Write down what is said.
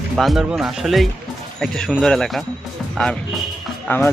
বান্দরবন আসলেই একটা সুন্দর এলাকা। আর আমরা।